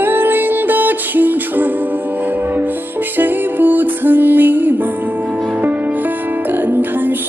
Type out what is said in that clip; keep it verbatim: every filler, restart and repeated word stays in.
龄的青春，谁不曾迷茫？感叹。